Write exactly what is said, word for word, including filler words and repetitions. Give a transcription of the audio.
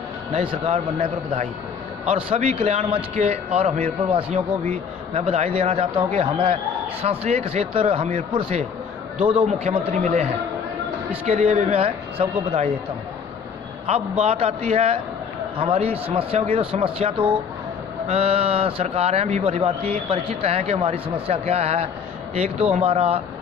नई सरकार बनने पर बधाई और सभी कल्याण मंच के और हमीरपुर वासियों को भी मैं बधाई देना चाहता हूं कि हमें संसदीय क्षेत्र हमीरपुर से दो दो मुख्यमंत्री मिले हैं, इसके लिए भी मैं सबको बधाई देता हूं। अब बात आती है हमारी समस्याओं की, तो समस्या तो आ, सरकारें भी भलीभांति परिचित हैं कि हमारी समस्या क्या है। एक तो हमारा।